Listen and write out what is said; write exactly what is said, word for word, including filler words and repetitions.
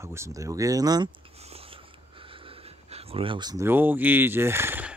하고 있습니다. 여기는 그렇게 하고 있습니다. 여기 이제.